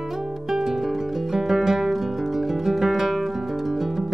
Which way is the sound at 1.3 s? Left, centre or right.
Centre.